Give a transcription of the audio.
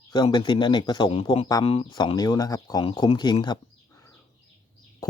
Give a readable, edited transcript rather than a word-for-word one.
เครื่องเบนซินอเนกประสงค์พ่วงปั๊ม 2 นิ้วนะครับ ของคุ้มคิงครับ